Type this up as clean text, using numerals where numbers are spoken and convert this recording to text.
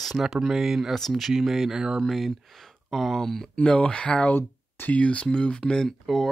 Sniper main, SMG main, AR main, know how to use movement.